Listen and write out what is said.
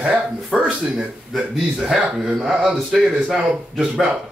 Happen. The first thing that needs to happen, and I understand it's not just about